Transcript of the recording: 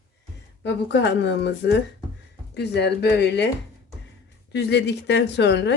Babuka hanımızı güzel böyle düzledikten sonra.